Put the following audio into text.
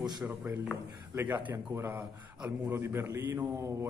Fossero quelli legati ancora al muro di Berlino o